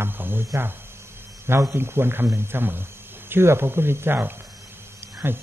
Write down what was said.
ของพระเจ้า เราจึงควรคำนึงเสมอเชื่อพระพุทธเจ้า ให้